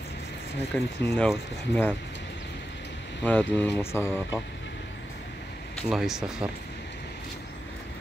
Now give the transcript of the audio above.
حنا كنتسناو الحمام من هاد المسابقة، الله يسخر.